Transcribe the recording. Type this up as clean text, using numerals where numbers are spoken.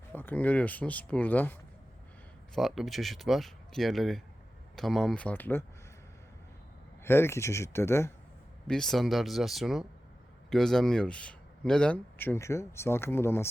Bakın görüyorsunuz, burada farklı bir çeşit var. Diğerleri tamamı farklı. Her iki çeşitte de bir standartizasyonu gözlemliyoruz. Neden? Çünkü salkım budaması.